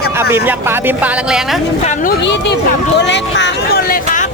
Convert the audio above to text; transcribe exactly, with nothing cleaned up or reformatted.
อ่ะบีมอยากปลาบีมปลาแรงๆนะ สามลูกยี่สิบสามตัวเล็กปลาข้างบนเลยครับ